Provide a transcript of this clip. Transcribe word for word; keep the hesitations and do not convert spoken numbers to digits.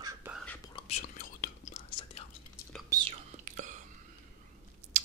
Je penche pour l'option numéro deux, c'est-à-dire l'option euh,